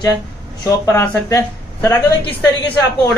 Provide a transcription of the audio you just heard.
चाहे शॉप पर आ सकते हैं। सर आगे भाई किस तरीके से आपको ऑर्डर